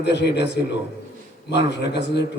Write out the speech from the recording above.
দেশে এটা ছিল, মানুষের কাছে একটু।